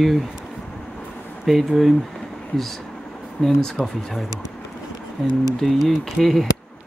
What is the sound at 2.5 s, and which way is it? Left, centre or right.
Speech, centre.